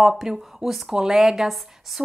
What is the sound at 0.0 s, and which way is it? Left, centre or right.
A woman's voice, centre.